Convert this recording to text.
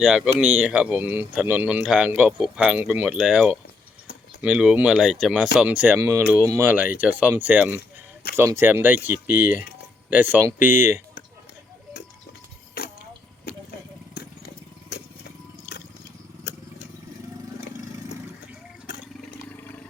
ยาก็มีครับผมถนนหนทางก็ผุพังไปหมดแล้ว ไม่รู้เมื่อไหร่จะมาซ่อมแซมไม่รู้เมื่อไหร่จะซ่อมแซม ซ่อมแซมได้กี่ปี ได้2 ปี